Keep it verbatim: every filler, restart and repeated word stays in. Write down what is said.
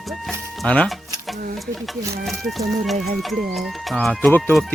हा ना? हा, तो तिथे आहे, तो समोर आहे, हा इकडे आहे. हा, तो बघ, तो बघ.